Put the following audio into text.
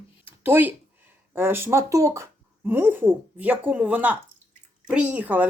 Той шматок муху, в якому вона приїхала.